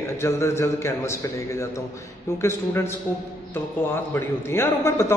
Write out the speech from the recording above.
जल्द अज जल्द कैनवस पे लेके जाता हूँ, क्योंकि स्टूडेंट्स को तवक्कुआत बड़ी होती हैं। यार उमर बताओ।